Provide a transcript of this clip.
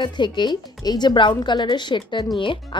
থেকেই এই যে ব্রাউন কালারের শেডটা নিয়ে।